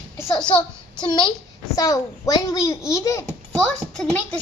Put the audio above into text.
So when we eat it first to make the.